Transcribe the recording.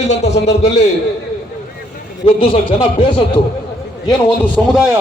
ಇಲ್ಲದಂತ ಸಂದರ್ಭದಲ್ಲಿ ಇವತ್ತು ದಿವಸ ಜನ ಬೇಸತ್ತು. ಏನು ಒಂದು ಸಮುದಾಯ.